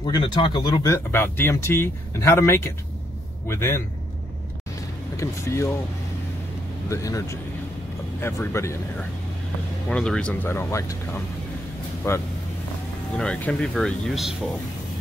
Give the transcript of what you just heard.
We're going to talk a little bit about DMT and how to make it within. I can feel the energy of everybody in here. One of the reasons I don't like to come, but you know, it can be very useful.